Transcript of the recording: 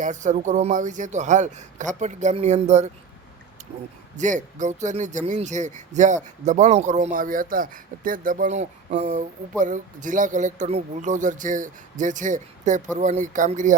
શરૂ કરવામાં આવી છે. તો હાલ ખાપટ ગામની અંદર જે ગૌચરની જમીન છે, જ્યાં દબાણો કરવામાં આવ્યા હતા, તે દબાણો ઉપર જિલ્લા કલેક્ટરનું બુલડોઝર છે જે છે તે ફરવાની કામગીરી.